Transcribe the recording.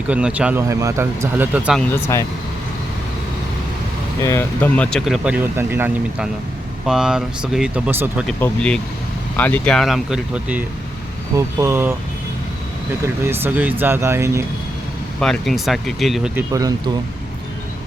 करणं चालू आहे. मग आता झालं तर चांगलंच आहे. हे धम्मचक्र परिवर्तन दिनानिमित्तानं फार सगळे इथं बसत होते, पब्लिक आली की आराम करीत होते. खूप हे करीत होते. सगळी जागा ह्यांनी पार्किंगसाठी केली होती, परंतु.